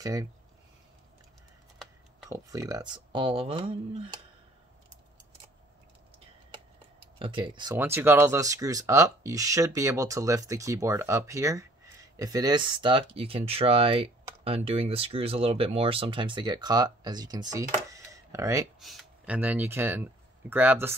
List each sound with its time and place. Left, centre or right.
0.0 s speech: centre
2.2 s speech: centre
7.2 s speech: right
18.8 s speech: centre